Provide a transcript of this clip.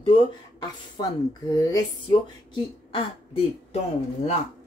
W a fann grès yo ki andedan w lan.